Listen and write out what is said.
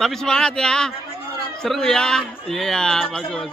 Tapi semangat ya. Seru ya. Iya, bagus.